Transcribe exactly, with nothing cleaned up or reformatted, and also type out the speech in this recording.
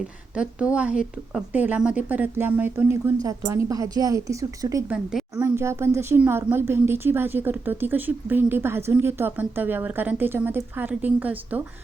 तर तो आहे तेलामध्ये परतल्यामुळे तो निघून जातो आणि भाजी आहे ती सुटसुटीत बनते. म्हणजे आपण जशी नॉर्मल भेंडीची भाजी करतो ती कशी भेंडी भाजून घेतो आपण तव्यावर, कारण त्याच्यामध्ये फार डिंक असतो.